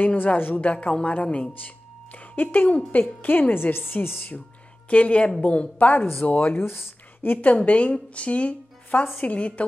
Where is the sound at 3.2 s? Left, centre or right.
Left.